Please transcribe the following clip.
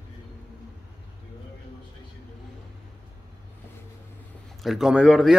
El comedor de